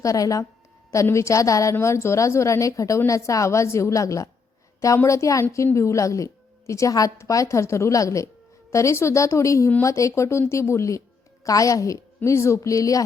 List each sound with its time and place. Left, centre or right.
0.0 s a woman's voice: left